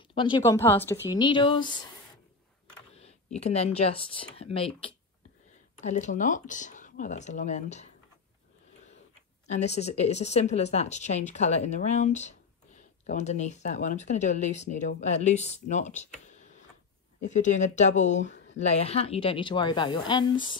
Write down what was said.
Once you've gone past a few needles, you can then just make a little knot. Wow, that's a long end. And it is as simple as that to change colour in the round. Go underneath that one. I'm just going to do a loose needle, loose knot. If you're doing a double layer hat, you don't need to worry about your ends.